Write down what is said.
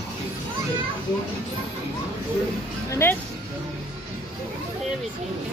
Ulit.